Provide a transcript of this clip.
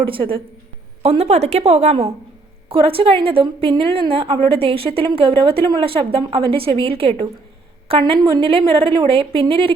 ഓടിച്ചത്. ഒന്ന് പതുക്കെ പോകാമോ? കുറച്ചു കഴിഞ്ഞതും പിന്നിൽ നിന്ന് അവളുടെ ദേഷ്യത്തിലും ഗൗരവത്തിലുമുള്ള ശബ്ദം അവന്റെ ചെവിയിൽ കേട്ടു. കണ്ണൻ മുന്നിലെ മിററിലൂടെ പിന്നിലിരിക്കുന്ന.